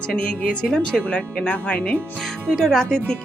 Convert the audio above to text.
নিয়ে গিয়েছিলাম, সেগুলো আর কেনা হয়নি। তো এটা রাতের দিকে।